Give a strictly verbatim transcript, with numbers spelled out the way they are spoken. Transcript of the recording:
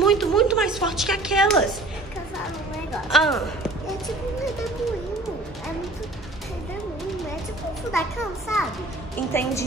Muito, muito mais forte que aquelas. Quer falar um negócio? Ah. É tipo um redemoinho. É muito redemoinho. É tipo um furacão, sabe? Entendi.